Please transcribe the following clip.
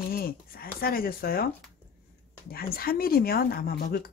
쌀쌀해졌어요. 한 3일이면 아마 먹을 것.